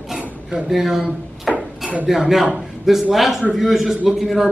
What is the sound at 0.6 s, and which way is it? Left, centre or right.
Speech, centre.